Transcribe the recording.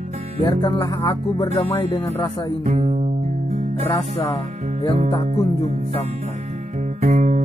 Biarkanlah aku berdamai dengan rasa ini, rasa yang tak kunjung sampai.